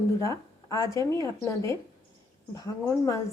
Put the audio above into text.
বন্ধুরা, আজ আমি আপনাদের ভাঙন মাছ।